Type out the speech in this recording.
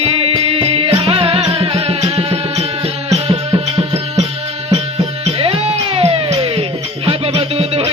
ए, हा बाबा दूध।